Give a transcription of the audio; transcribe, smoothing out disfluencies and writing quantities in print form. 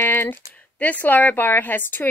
And this Larabar has two